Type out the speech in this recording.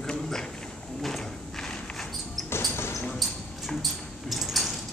Coming back. One more time. 1, 2, 3.